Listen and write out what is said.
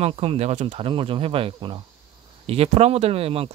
만큼 내가 좀 다른 걸 좀 해봐야겠구나. 이게 프라모델에만.